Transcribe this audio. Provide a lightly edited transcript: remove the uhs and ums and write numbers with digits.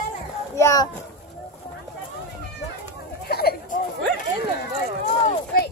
Yeah. We're in the middle. Wait.